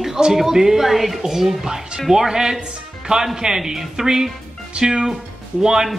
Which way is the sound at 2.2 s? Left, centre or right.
Right.